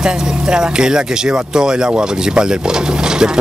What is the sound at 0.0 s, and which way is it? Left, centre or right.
Speech, centre.